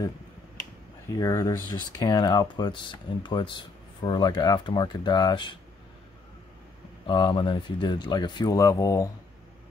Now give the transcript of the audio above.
Here, there's just CAN outputs, inputs for like an aftermarket dash. And then if you did like a fuel level,